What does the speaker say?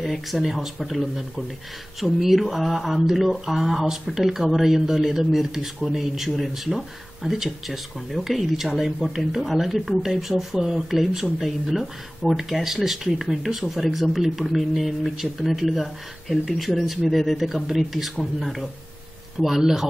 X అనే hospital ఉందనుకోండి. So మీరు అందులో ఆ హాస్పిటల్ కవర్ అయ్యిందో లేదో మీరు తీసుకునే ఇన్సూరెన్స్లో అది చెక్ చేసుకోండి. ఓకే, ఇది చాలా ఇంపార్టెంట్. అలాగే 2 types of claims ఉంటాయి ఇందులో. ఒకటి cashless treatment. So for example ఇప్పుడు నేను మీకు చెప్పినట్లుగా హెల్త్ ఇన్సూరెన్స్ మీద ఏదైతే కంపెనీ తీసుకుంటున్నారో వాళ్ళ